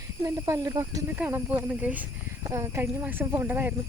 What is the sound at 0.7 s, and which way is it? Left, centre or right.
Speech, right.